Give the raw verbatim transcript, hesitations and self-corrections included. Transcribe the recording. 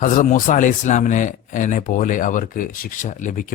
ഹസ്രത്ത് മൂസ അലൈഹി ഇസ്ലാമിനെ പോലെ അവർക്ക് ശിക്ഷ ലഭിക്കും.